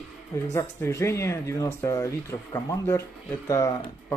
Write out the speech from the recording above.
Рюкзак снаряжения 90 литров Commander. Это